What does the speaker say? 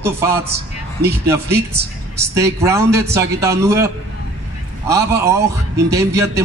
Fahrt, nicht mehr fliegt. Stay grounded, sage ich da nur. Aber auch, indem wir